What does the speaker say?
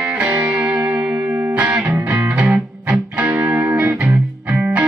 (no speech)